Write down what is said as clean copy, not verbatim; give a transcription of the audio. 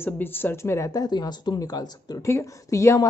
सब भी सर्च में रहता है, तो यहाँ से तुम निकाल सकते हो, ठीक है। तो ये हमारा।